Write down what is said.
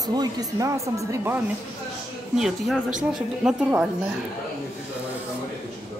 Слойки с мясом, с грибами. Нет, я зашла, чтобы натуральное.